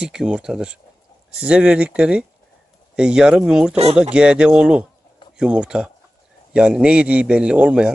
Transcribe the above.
Yumurtadır. Size verdikleri yarım yumurta, o da GDO'lu yumurta. Yani ne yediği belli olmayan.